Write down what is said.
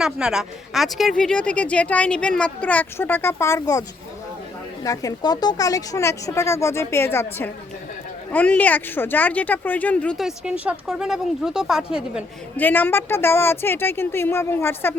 আপনারা আজকের ভিডিও থেকে যেটাই নেবেন মাত্র 100 টাকা পার গজ। দেখেন কত কালেকশন 100 টাকা গজে পেয়ে যাচ্ছেন, অনলি 100। যার যেটা প্রয়োজন দ্রুত স্ক্রিনশট করবেন এবং দ্রুত পাঠিয়ে দিবেন। যে নাম্বারটা দেওয়া আছে এটাই কিন্তু ইমো এবং হোয়াটসঅ্যাপ।